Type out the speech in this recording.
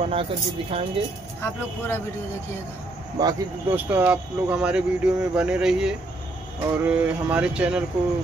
बना करके दिखाएंगे। आप लोग पूरा वीडियो देखिएगा। बाकी दोस्तों आप लोग हमारे वीडियो में बने रहिए और हमारे चैनल को।